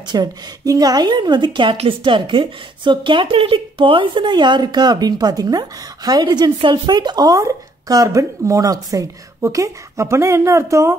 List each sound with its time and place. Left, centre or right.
0.0 s speech: right
0.7 s a woman's voice: right